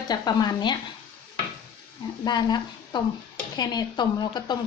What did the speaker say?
จะประมาณเนี้ย ได้แล้วต้มแค่นี้ต้มเราก็ต้ม